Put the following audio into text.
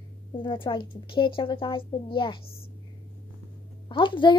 We're gonna try YouTube Kids advertisement, yes. I have to say.